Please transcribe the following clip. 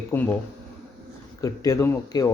ക്കുമ്പോൾ കിട്ടിയതും ഒക്കെ.